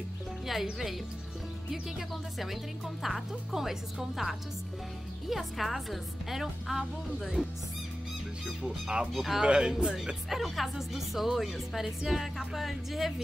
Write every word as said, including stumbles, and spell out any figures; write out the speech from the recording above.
E aí veio. E o que que aconteceu? Eu entrei em contato com esses contatos e as casas eram abundantes. Tipo, abundantes. Abundantes. Eram casas dos sonhos, parecia capa de revista.